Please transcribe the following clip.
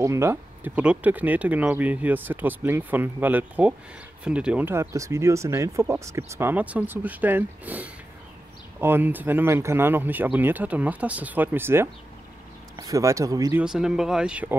Oben da. Die Produkte, Knete, genau wie hier Citrus Blink von ValetPRO, findet ihr unterhalb des Videos in der Infobox. Gibt es bei Amazon zu bestellen. Und wenn du meinen Kanal noch nicht abonniert hast, dann mach das. Das freut mich sehr für weitere Videos in dem Bereich.